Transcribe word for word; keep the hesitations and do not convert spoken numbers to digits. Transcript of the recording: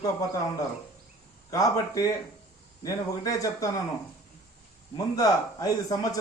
పోతా ఉన్నారు. కాబట్టి నేను ఒకటే చెప్తున్నాను, ముంద ఐదు సంవత్సరాలు.